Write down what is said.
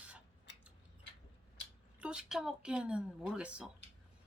또 시켜 먹기에는 모르겠어.